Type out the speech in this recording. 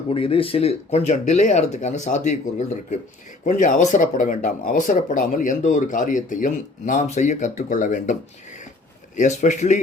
கூடியது சில கொஞ்சம் டிலே ஆகிறதுக்கான சாத்தியக்கூறுகள் இருக்குது. கொஞ்சம் அவசரப்பட வேண்டாம். அவசரப்படாமல் எந்த ஒரு காரியத்தையும் நாம் செய்ய கற்றுக்கொள்ள வேண்டும். எஸ்பெஷலி.